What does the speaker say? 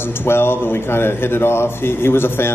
2012, and we kind of hit it off. He was a fan.